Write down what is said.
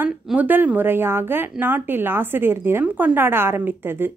முதல் முறையாக நாட்டில் ஆசிரியர் தினம் கொண்டாட ஆரம்பித்தது.